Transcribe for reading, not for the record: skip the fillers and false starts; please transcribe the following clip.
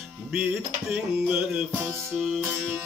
Bittin vefasız.